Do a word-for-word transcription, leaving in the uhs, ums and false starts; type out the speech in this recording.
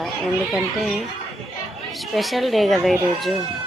ఎందుకంటే special day కదా ఈరోజు.